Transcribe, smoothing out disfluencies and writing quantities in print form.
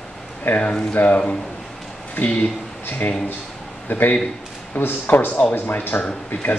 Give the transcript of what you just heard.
And B, change the baby. It was, of course, always my turn because